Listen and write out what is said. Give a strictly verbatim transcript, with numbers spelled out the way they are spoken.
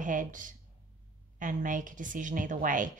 Ahead and make a decision either way.